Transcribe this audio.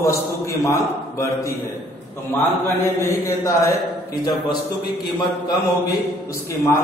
वस्तु की मांग बढ़ती है। तो मांग का नियम यही कहता है कि जब वस्तु की कीमत कम होगी उसकी मांग।